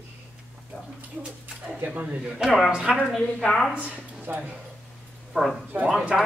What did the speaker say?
Yeah. Get Mom to do it. Anyway, I was 180 pounds Sorry. For a long time.